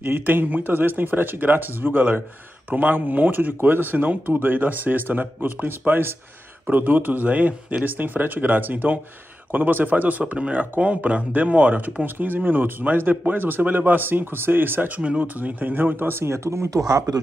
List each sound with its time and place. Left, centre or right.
0.0 s speech: right
15.0 s speech: right